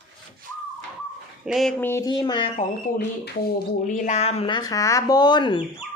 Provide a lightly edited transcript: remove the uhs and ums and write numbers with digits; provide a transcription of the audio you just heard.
เลขมีที่มาของปู่บุรีรัมย์นะคะ บน